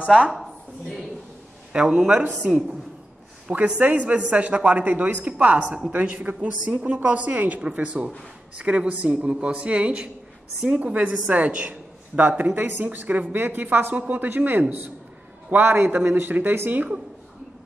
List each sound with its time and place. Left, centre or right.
0.3 s a sound: centre
1.7 s a man's voice: centre
6.6 s a woman's voice: centre
12.2 s a man's voice: right